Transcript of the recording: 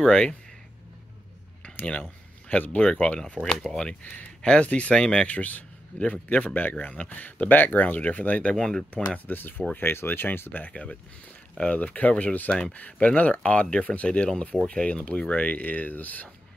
Blu-ray, you know, has a Blu-ray quality, not 4K quality. Has the same extras. Different background, though. The backgrounds are different. They wanted to point out that this is 4K, so they changed the back of it. The covers are the same. But another odd difference they did on the 4K and the Blu-ray is